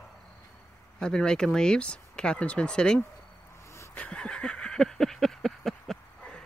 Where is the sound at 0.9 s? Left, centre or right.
Centre.